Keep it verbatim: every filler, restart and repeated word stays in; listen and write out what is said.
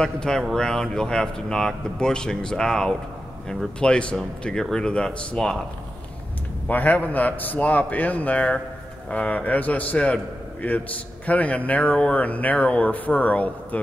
Second time around, you'll have to knock the bushings out and replace them to get rid of that slop. By having that slop in there, uh, as I said, it's cutting a narrower and narrower furrow. The